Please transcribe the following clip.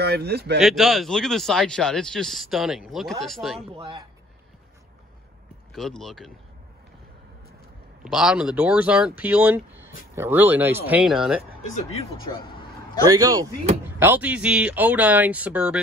Driving this bad boy. It does. Look at the side shot. It's just stunning. Look at this thing. Black on black. Good looking. The bottom of the doors aren't peeling. Got really nice paint on it. This is a beautiful truck. There you go. LTZ. LTZ 09 Suburban.